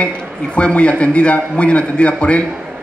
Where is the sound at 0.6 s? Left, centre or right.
Left.